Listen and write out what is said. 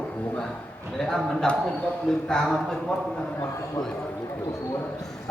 โถมาเลยอ้ามันดับมืดก็ลืมตามามืดหมดหมดหมดพุทโธแล้ว